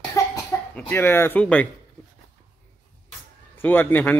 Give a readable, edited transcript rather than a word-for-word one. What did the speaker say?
અત્યારે શું ભાઈ, શું આજની?